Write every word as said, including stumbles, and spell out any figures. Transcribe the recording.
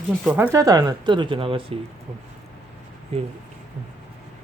이건 또 활자도 하나 떨어져 나갔어요. 예.